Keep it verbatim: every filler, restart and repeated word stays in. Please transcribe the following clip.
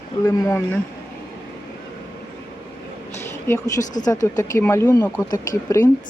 Лимони. Я хочу сказати, отакий малюнок, отакий принт.